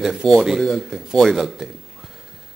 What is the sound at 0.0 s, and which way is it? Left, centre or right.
Speech, centre.